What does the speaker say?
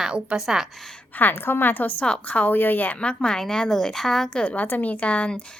อุปสรรคผ่านเข้ามาทดสอบเขาเยอะแยะมากมายแน่เลย ถ้าเกิดว่าจะมีการ